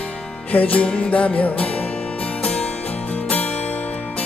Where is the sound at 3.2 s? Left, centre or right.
Left.